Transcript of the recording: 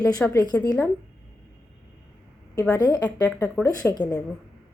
সব রেখে দিলাম। এবারে একটা একটা করে সেঁকে নেব।